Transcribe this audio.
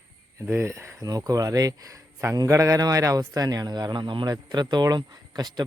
ഇത് നോക്കുക, വളരെ സങ്കടകരമായൊരവസ്ഥ തന്നെയാണ്. കാരണം നമ്മൾ എത്രത്തോളം.